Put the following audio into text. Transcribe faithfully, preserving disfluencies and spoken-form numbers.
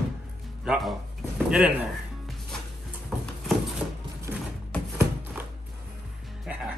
Uh-oh. Get in there.